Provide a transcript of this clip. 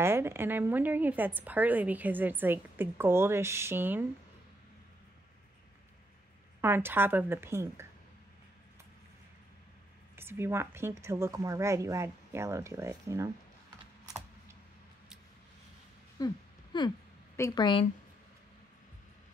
And I'm wondering if that's partly because it's like the goldish sheen on top of the pink. Because if you want pink to look more red, you add yellow to it, you know? Big brain.